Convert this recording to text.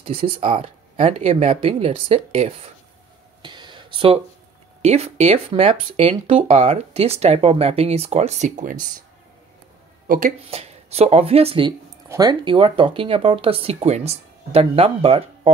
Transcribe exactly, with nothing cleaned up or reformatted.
This is R, and a mapping, let's say F. So if F maps N to R, this type of mapping is called sequence. Okay, so obviously when you are talking about the sequence, the number